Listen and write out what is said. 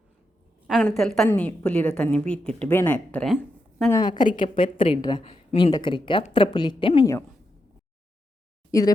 ಅಂಗನತೆಲ್ಲ ತನ್ನಿ ಪುಲಿರ ತನ್ನಿ ಬೀತಿಟ್ಟು ಬೇಣ ಎತ್ತರೆ. ನಂಗೆ ಕರಿಕೆಪ್ಪ ಎತ್ತರ ಇಡ್ರ ಮೀಂದ ಕರಿಕೆ ಹತ್ರ ಪುಲಿಟ್ಟೆ ಮೇಯವು. ಇದ್ರ.